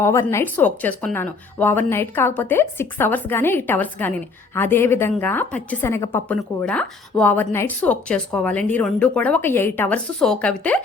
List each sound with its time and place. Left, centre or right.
0.0 s a woman's voice: centre